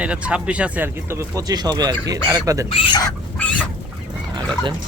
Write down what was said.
এটা 26 আছে আর কি, তবে 25 হবে আর কি। আরেকটা দেন, আরেকটা দেন।